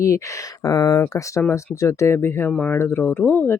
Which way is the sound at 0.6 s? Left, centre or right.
Left.